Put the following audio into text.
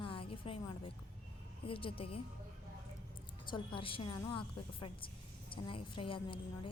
ಚೆನ್ನಾಗಿ ಫ್ರೈ ಮಾಡಬೇಕು. ಇದ್ರ ಜೊತೆಗೆ ಸ್ವಲ್ಪ ಅರಿಶಿಣನೂ ಹಾಕಬೇಕು ಫ್ರೆಂಡ್ಸ್. ಚೆನ್ನಾಗಿ ಫ್ರೈ ಆದಮೇಲೆ ನೋಡಿ.